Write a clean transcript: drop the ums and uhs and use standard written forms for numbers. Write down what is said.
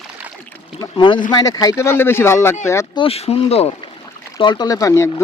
মনে হচ্ছে পানিটা খাইতে পারলে বেশি ভালো লাগতো, এত সুন্দর টলটলে পানি একদম।